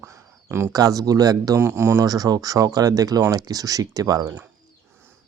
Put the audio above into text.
কাজগুলো একদম মনোযোগ সহকারে দেখলে অনেক কিছু শিখতে পারবেন।